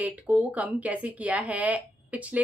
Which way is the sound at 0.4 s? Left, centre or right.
Right.